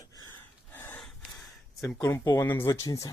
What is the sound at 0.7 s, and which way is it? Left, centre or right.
Gasp, centre.